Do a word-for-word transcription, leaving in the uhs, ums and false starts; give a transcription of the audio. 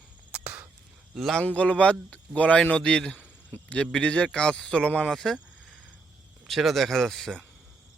লাঙ্গলবাঁধ গড়াই নদীর যে ব্রিজের কাজ চলমান আছে সেটা দেখা যাচ্ছে।